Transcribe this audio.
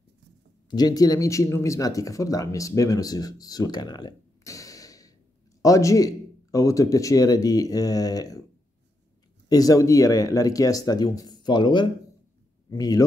Gentili amici Numismatica for Dummies, benvenuti sul canale. Oggi ho avuto il piacere di esaudire la richiesta di un follower, Milo.